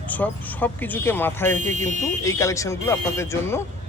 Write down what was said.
সব কিছুকে মাথায় রেখে কিন্তু এই কালেকশানগুলো আপনাদের জন্য।